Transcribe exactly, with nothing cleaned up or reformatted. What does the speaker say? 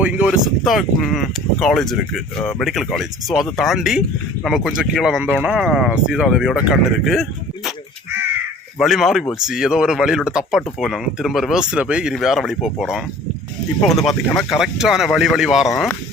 இங்கே ஒரு சித்தா காலேஜ் இருக்குது, medical college. So அதை தாண்டி நம்ம கொஞ்சம் கீழே வந்தோம்னா சீதாதேவியோட கண் இருக்குது. வழி மாறி போச்சு. ஏதோ ஒரு வழியிலோட தப்பாட்டு போனோம். திரும்ப ரிவர்ஸில் போய் இனி வேறு வழி போக போகிறோம். இப்போ வந்து பார்த்தீங்கன்னா கரெக்டான வழி வழி வாரோம்.